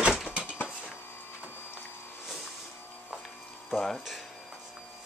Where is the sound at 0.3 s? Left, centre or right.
Right.